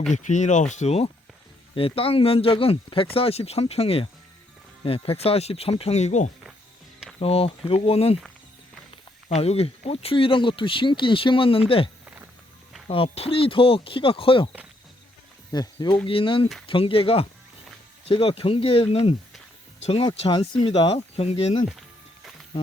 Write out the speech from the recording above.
여기 비닐하우스. 예, 땅 면적은 143평이에요. 예, 143평이고, 요거는, 여기 고추 이런 것도 심긴 심었는데, 풀이 더 키가 커요. 예, 여기는 경계가, 제가 경계는 정확치 않습니다. 경계는.